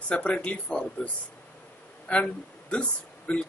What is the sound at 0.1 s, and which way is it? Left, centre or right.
Speech, centre.